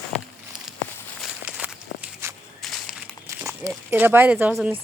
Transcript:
এরা বাইরে যাওয়ার জন্য।